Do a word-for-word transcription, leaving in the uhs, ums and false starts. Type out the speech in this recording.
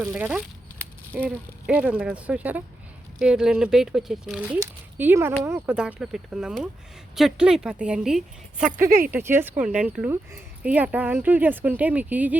ఉంది కదా, ఏరు ఏరు ఉంది కదా, చూసారా? ఏర్లన్నీ బయటకు వచ్చేసినాయండి. ఇవి మనం ఒక దాంట్లో పెట్టుకుందాము, చెట్లు అయిపోతాయండి. చక్కగా ఇట్లా చేసుకోండి అంట్లు. ఇవి అట్లా అంట్లు చేసుకుంటే మీకు ఈజీ.